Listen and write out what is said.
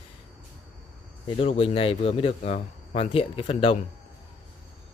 Thì đô lục bình này vừa mới được hoàn thiện cái phần đồng.